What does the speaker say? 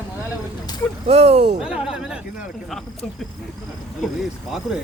ఓ.